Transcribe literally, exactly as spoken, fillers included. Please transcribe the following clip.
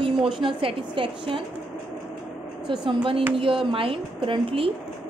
Emotional satisfaction. So someone in your mind currently.